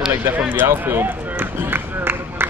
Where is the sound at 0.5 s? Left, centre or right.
Right.